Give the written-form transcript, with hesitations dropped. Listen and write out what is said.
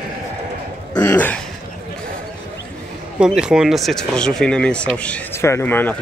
المهم الاخوان الناس يتفرجوا فينا ما ينساوش يتفاعلوا معنا.